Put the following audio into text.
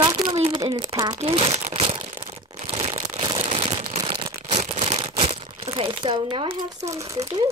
Not going to leave it in its package. Okay, so now I have some scissors.